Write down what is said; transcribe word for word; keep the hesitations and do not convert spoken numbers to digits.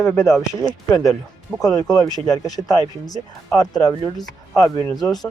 Ve bedava bir şekilde gönderiliyor. Bu kadar kolay bir şekilde arkadaşlar takipçimizi arttırabiliyoruz. Haberiniz olsun.